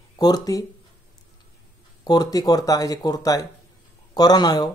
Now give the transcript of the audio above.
কর্তি, কর্তি কর্তা, এই যে কর্তায়, করণয়।